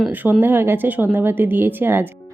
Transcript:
সন্ধে হয়ে গেছে, সন্ধ্যাবাতি দিয়েছি। আর আজ।